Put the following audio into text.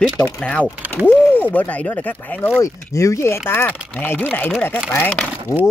Tiếp tục nào. Bên này nữa nè các bạn ơi, nhiều chứ vậy ta. Nè dưới này nữa nè các bạn.